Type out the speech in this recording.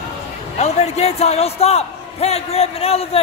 Elevate again, Ty. Don't stop. Pad grip and elevate.